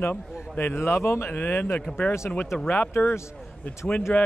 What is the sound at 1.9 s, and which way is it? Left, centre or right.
Speech, left.